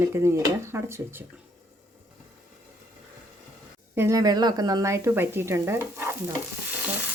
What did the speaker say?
എന്നിട്ട് ഇത് അടച്ചു വെച്ചു. ഇതിലെ വെള്ളമൊക്കെ നന്നായിട്ട് വറ്റിയിട്ടുണ്ട് ഉണ്ടോ. അപ്പോൾ.